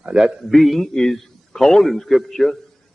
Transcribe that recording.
That being is called in Scripture